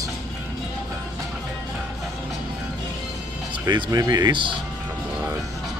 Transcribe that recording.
Spades maybe? Ace? Come on.